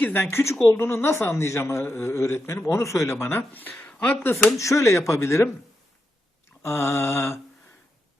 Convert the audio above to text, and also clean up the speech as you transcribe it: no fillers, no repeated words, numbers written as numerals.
8'den küçük olduğunu nasıl anlayacağım öğretmenim? Onu söyle bana. Haklısın. Şöyle yapabilirim.